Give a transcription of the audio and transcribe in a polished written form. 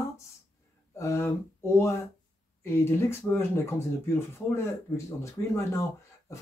Or a deluxe version that comes in a beautiful folder, which is on the screen right now.